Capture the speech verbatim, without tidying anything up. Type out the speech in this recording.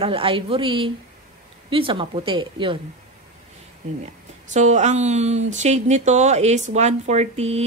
Ivory. Yun sa maputi. Yun. Yun nga. So, ang shade nito is one forty.